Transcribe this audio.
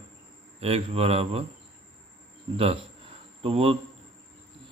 x बराबर 10। तो वो।